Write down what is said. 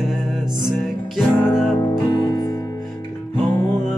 There's a God above, but all.